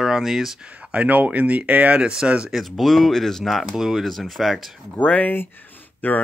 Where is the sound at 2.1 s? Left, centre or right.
Centre.